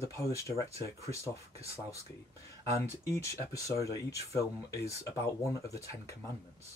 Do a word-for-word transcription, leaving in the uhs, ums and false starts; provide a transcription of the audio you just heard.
The Polish director Krzysztof Kieslowski, and each episode or each film is about one of the Ten Commandments.